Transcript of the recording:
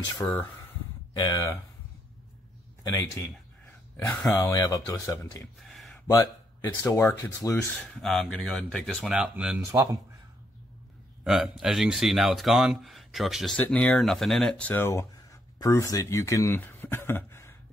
For an 18. I only have up to a 17, but it still worked. It's loose. I'm gonna go ahead and take this one out and then swap them. All right, as you can see, now it's gone. Truck's just sitting here, nothing in it. So proof that you can